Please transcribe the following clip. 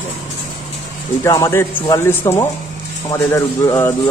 এইটা আমাদের 44তম আমাদের দুর্গা।